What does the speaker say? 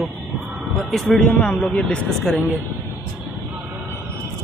और इस वीडियो में हम लोग ये डिस्कस करेंगे।